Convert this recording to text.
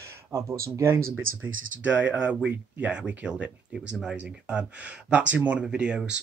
I bought some games and bits and pieces today. We killed it. It was amazing. That's in one of the videos.